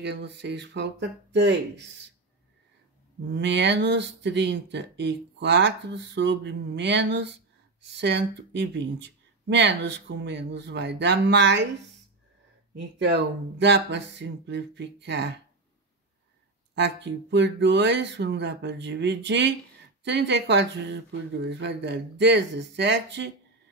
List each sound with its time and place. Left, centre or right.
0.0 s speech: right
3.3 s speech: right
12.7 s speech: right
16.7 s speech: right